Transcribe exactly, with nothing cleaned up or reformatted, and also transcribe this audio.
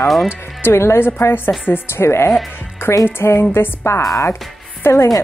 Doing loads of processes to it, creating this bag, filling it.